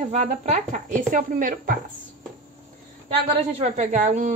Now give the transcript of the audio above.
Levada pra cá. Esse é o primeiro passo. E agora a gente vai pegar um